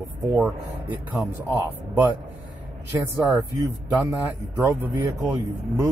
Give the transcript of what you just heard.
before it comes off. But chances are, if you've done that, you drove the vehicle, you've moved